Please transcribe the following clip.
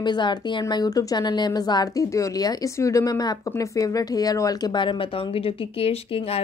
Name is Aarti and my YouTube channel name is Aarti Deolia. इस video में मैं आपको अपने favourite hair oil के बारे में बताऊंगी जो कि केश किंग।